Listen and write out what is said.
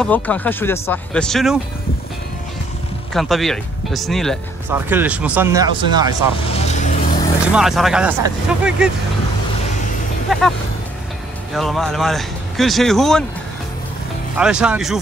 قبل كان خش ودس صح، بس شنو؟ كان طبيعي، بس ني لا، صار كلش مصنع وصناعي صار. يا جماعة ترى قاعد اصعد، شوف وين كنت بحر. يلا ما له ما له، كل شيء يهون علشان يشوف.